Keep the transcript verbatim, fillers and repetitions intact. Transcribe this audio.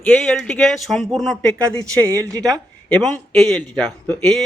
এই এলটিকে সম্পূর্ণ টেক্কা দিচ্ছে এই এলটিটা এবং এই এলটিটা। তো এই।